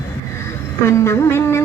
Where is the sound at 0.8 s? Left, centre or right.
Left.